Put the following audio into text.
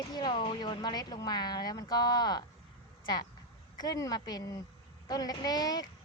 ที่เราโยนเมล็ดลงมาแล้วมันก็ จะ ขึ้นมาเป็นต้นเล็กๆ